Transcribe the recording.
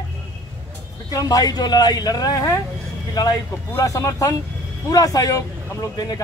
विक्रम भाई जो लड़ाई लड़ रहे हैं, उनकी लड़ाई को पूरा समर्थन, पूरा सहयोग हम लोग देने का।